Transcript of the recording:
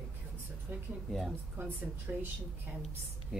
Concentration camps.